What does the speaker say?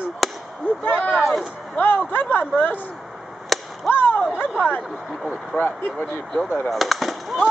Move back, guys. Whoa, good one, Bruce. Whoa, good one. Holy crap, what did you build that out of?